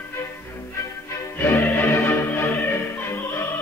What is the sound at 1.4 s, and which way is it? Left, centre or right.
Music, left.